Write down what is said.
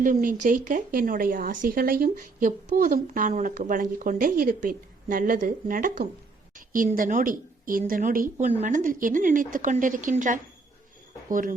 நீ ஜெயிக்க என்னுடைய ஆசிகளையும் எப்போதும் நான் உனக்கு வழங்கிக் கொண்டே இருப்பேன். நல்லது நடக்கும். இந்த நொடி உன் மனதில் என்ன நினைத்துக் கொண்டிருக்கின்றாய்? ஒரு